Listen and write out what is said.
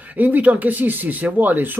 E invito anche Sissi, se vuole.